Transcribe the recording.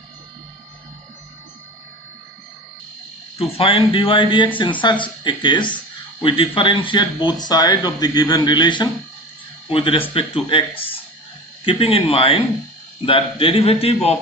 To find dy dx in such a case, we differentiate both sides of the given relation with respect to x, keeping in mind that derivative of